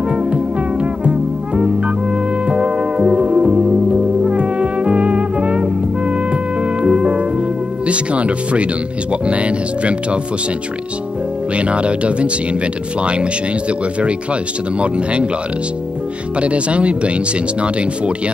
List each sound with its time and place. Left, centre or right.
0.1 s music: right
2.4 s music: right
9.1 s speech: right
11.5 s speech: right
16.3 s speech: right